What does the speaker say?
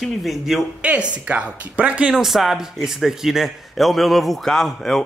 Que me vendeu esse carro aqui. Pra quem não sabe, esse daqui, né, é o meu novo carro, é o